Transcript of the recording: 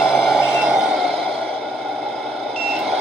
(no speech)